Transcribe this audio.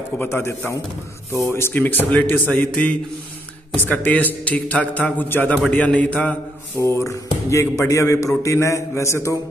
आपको बता देता हूँ। तो इसकी मिक्सबिलिटी सही थी, इसका टेस्ट ठीक ठाक था, कुछ ज़्यादा बढ़िया नहीं था। और ये एक बढ़िया वे प्रोटीन है वैसे तो।